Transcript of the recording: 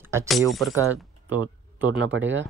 अच्छा, ये ऊपर का तो तोड़ना पड़ेगा।